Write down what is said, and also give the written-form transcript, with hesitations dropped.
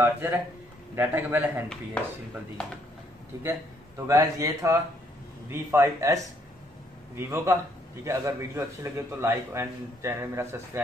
Charger है, data cable है, hand free है, सिंपल दी, ठीक है। तो गाइस ये था V5s Vivo का, ठीक है। अगर वीडियो अच्छी लगे तो like and channel मेरा सब्सक्राइब।